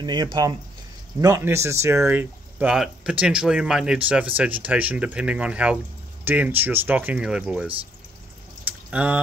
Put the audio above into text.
An air pump, not necessary, but potentially you might need surface agitation depending on how dense your stocking level is.